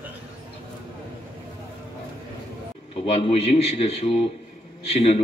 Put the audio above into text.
ꯊꯧꯕꯥꯜ ꯃꯣꯏꯖꯤꯡꯁꯤꯗꯁꯨ ꯁꯤꯅ꯫